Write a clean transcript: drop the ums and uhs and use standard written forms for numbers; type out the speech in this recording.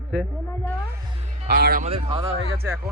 আর আমাদের খাওয়া দাওয়া হয়ে গেছে এখন।